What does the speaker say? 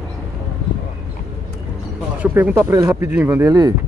Deixa eu perguntar pra ele rapidinho, Vanderlei.